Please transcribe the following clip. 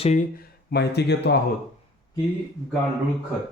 माहिती घेतो आहोत की गांडूळ खत.